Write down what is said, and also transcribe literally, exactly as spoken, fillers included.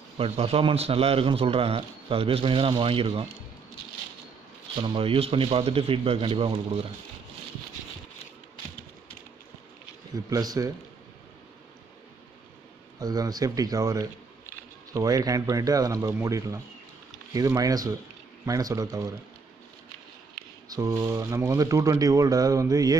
But performance நல்லா இருக்குன்னு சொல்கிறாங்க. ஸோ அதை பேஸ் பண்ணி தான் நம்ம வாங்கியிருக்கோம். ஸோ நம்ம யூஸ் பண்ணி பார்த்துட்டு ஃபீட்பேக் கண்டிப்பாக உங்களுக்கு கொடுக்குறேன். இது ப்ளஸ்ஸு, அதுக்கான safety cover. So wire connect பண்ணிவிட்டு அதை நம்ம மூடிடலாம். இது மைனஸு, மைனஸோட கவரு. ஸோ நமக்கு வந்து two twenty volt, அதாவது வந்து ஏ.